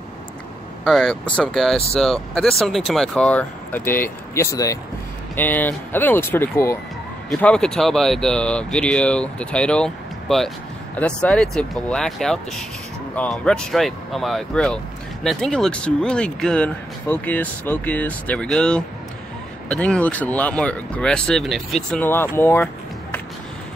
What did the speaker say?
Alright, what's up guys? So I did something to my car yesterday, and I think it looks pretty cool. You probably could tell by the video, the title, but I decided to black out the red stripe on my grill, and I think it looks really good. Focus, focus, there we go. I think it looks a lot more aggressive and it fits in a lot more.